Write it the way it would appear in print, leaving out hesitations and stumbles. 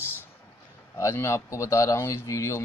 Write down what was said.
आज मैं आपको बता रहा हूँ इस वीडियो।